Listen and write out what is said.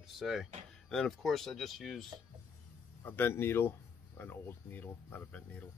To say. And then of course I just use a bent needle, an old needle, not a bent needle.